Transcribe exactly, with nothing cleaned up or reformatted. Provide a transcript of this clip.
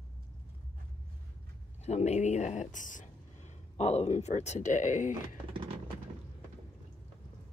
So maybe that's all of them for today.